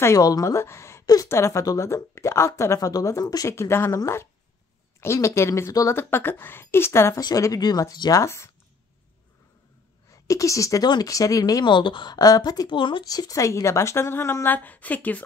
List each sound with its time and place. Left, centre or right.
0.2 s a woman's voice: left
1.0 s a sound: left
1.3 s a woman's voice: left
3.5 s a woman's voice: left
5.9 s a woman's voice: left
7.2 s speech: left
8.2 s a woman's voice: left
10.2 s speech: left
11.6 s a woman's voice: left
12.2 s speech: left
12.6 s speech: left
13.0 s a woman's voice: left